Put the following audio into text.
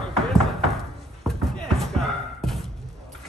Quem é esse cara?